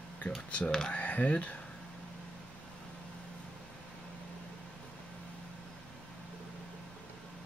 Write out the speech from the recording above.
Got a head.